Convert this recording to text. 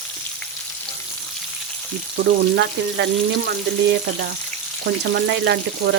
ఇప్పుడు ఉన్న తిండ్లన్నీ మందులే కదా, కొంచెమన్నా ఇలాంటి కూర.